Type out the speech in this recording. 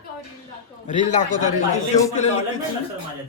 Reel दाखवतो, reel. Save केलेली. Dollar नाही लक्षात माझ्या.